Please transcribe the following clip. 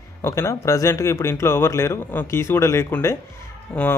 ఓకేనా? ప్రజెంట్గా ఇప్పుడు ఇంట్లో ఎవరు లేరు, కీస్ కూడా లేకుండే.